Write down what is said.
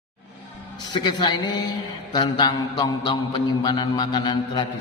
Sketsa ini tentang tong-tong penyimpanan makanan tradisional.